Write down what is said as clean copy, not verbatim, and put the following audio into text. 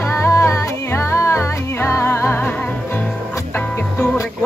Ay, ay, ay, hasta que tu recuerdo.